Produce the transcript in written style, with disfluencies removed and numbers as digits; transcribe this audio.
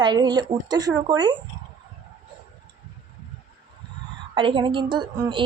Tiger হিলে উঠতে শুরু করি। আর এখানে কিন্তু।